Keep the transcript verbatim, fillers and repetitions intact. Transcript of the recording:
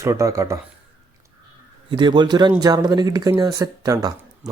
ആക്കാട്ടാ. ഇതേപോലത്തെ ഒരു അഞ്ചാറെണ്ണത്തിന് കിട്ടിക്കഴിഞ്ഞാൽ സെറ്റാണ്ടാ.